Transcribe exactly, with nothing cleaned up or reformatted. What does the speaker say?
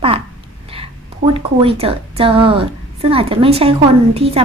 ปะ พูดคุยเจอเจอ ซึ่งอาจจะไม่ใช่คนที่จะ